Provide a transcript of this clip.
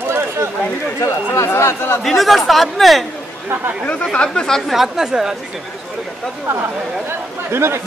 Dinu sir साथ में, Dinu sir साथ में, साथ में, साथ में सर। दिनू।